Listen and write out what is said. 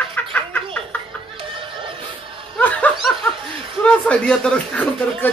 Rasa dia terkejut.